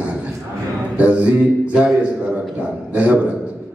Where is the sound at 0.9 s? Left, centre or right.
Centre.